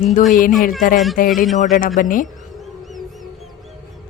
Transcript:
ಏನು ಹೇಳ್ತಾರೆ ಅಂತ ಹೇಳಿ ನೋಡೋಣ ಬನ್ನಿ.